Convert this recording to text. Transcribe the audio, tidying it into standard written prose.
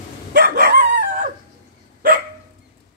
(no speech)